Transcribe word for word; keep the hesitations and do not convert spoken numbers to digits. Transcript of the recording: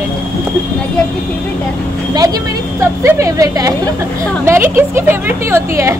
Maggi आपकी favourite है? Maggi मेरी सबसे फेवरेट है। मैगी किसकी फेवरेट नहीं होती है?